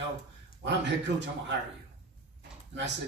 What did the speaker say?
When I'm head coach, I'm gonna hire you. And I said,